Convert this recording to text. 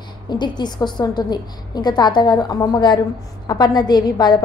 ఇంటికి తీసుకొస్తూ ఉంటుంది. ఇంకా తాతగారు, అమ్మమ్మగారు, అపర్ణాదేవి బాధపడుతూ.